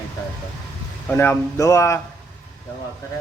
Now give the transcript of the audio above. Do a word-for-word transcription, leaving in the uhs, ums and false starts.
થતો. અને આમ દવા? દવા કરાવી.